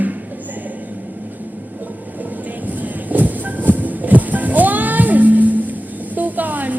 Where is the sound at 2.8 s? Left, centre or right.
Right.